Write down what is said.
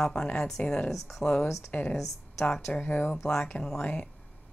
On Etsy that is closed. It is Doctor Who, black and white.